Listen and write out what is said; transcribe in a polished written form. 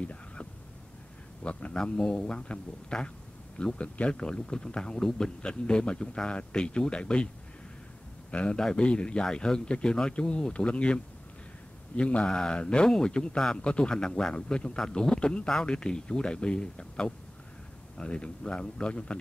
Đà Phật hoặc là Nam Mô Quán Thế Âm Bồ Tát. Lúc gần chết rồi, lúc đó chúng ta không có đủ bình tĩnh để mà chúng ta trì chú Đại Bi. Đại Bi thì dài hơn chứ chưa nói chú Thủ Lăng Nghiêm. Nhưng mà nếu mà chúng ta có tu hành đàng hoàng, lúc đó chúng ta đủ tỉnh táo để trì chú Đại Bi càng tốt. Thì chúng ta lúc đó chúng ta.